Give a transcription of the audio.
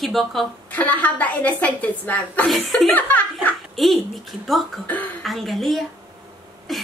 Kiboko. Can I have that in a sentence, ma'am? Hii ni kiboko. Angalia.